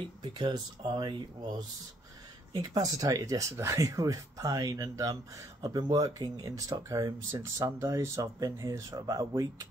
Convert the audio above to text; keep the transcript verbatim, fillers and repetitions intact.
Because I was incapacitated yesterday with pain, and um, I've been working in Stockholm since Sunday, so I've been here for about a week.